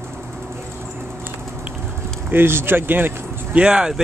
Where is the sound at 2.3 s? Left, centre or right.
Right.